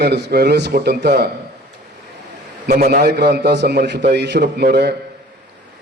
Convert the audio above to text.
ನೆರವೇರಿಸಿಕೊಟ್ಟಂತ ನಮ್ಮ ನಾಯಕರಂತ ಸನ್ಮಾನಿಸಿದ ಈಶ್ವರಪ್ಪನವರೇ.